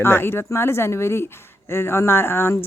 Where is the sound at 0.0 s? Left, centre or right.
Left.